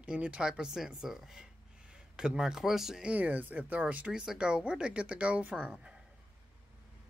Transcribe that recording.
Any type of sense of. Because my question is, if there are streets of gold, where'd they get the gold from?